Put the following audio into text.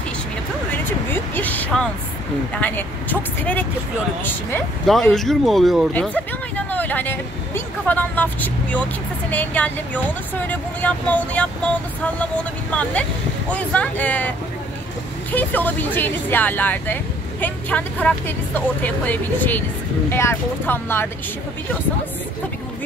İşimi yapıyorum. Benim için büyük bir şans. Yani çok severek yapıyorum işimi. Daha özgür mü oluyor orada? Tabii aynen öyle. Hani bin kafadan laf çıkmıyor. Kimse seni engellemiyor. Onu söyle, bunu yapma, onu yapma, onu sallama, onu bilmem ne. O yüzden keyifli olabileceğiniz yerlerde hem kendi karakterinizi de ortaya koyabileceğiniz eğer ortamlarda iş yapabiliyorsanız tabii ki bu.